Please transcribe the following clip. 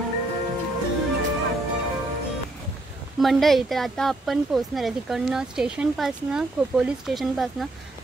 मंडळी, तर आता आपण पोहोचणार आहे तिकडनं स्टेशनपासनं, खोपोली स्टेशनपासनं.